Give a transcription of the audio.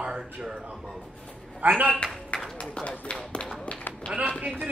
Larger amount. I'm not into